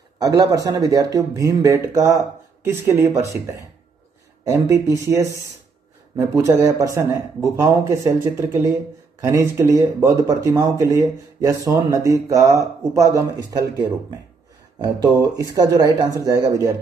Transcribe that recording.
अगला प्रश्न है विद्यार्थियों, भीमबेटका किसके लिए प्रसिद्ध है? MPPCS में पूछा गया प्रश्न है। गुफाओं के शैलचित्र के लिए, खनिज के लिए, बौद्ध प्रतिमाओं के लिए या सोन नदी का उपागम स्थल के रूप में। तो इसका जो राइट आंसर जाएगा विद्यार्थी।